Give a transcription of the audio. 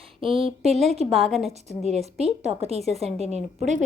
ఈ పిల్లలకి బాగా నచ్చుతుంది రెసిపీ. తొక్క తీసేసండి నేను ఇప్పుడు.